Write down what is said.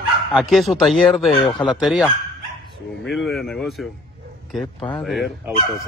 Aquí es su taller de hojalatería. Su humilde negocio. Qué padre. Taller.